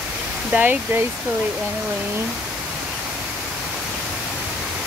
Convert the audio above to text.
Die gracefully anyway.